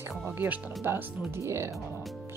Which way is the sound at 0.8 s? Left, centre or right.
Right.